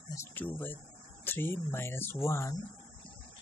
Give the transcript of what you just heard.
2 by 3 minus 1.